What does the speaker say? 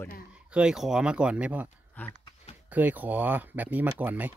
เคยขอมาก่อนไหมพ่อ ฮะ เคยขอแบบนี้มาก่อนไหม?